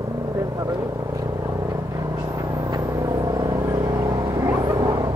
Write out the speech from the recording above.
Riêng mà đấy.